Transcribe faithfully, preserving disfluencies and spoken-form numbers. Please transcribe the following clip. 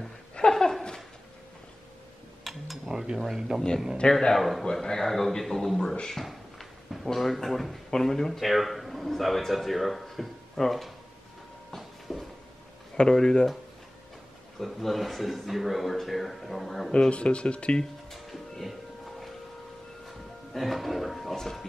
I was getting ready to dump Yeah. it in there. Tear it out real quick. I gotta go get the little brush. What do I, what, what am I doing? Tear. So that way it's at zero. Oh. How do I do that? Click the button that says zero or tear. I don't remember which it It says T. Yeah. Eh, whatever. I'll set